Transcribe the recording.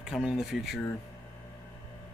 Coming in the future.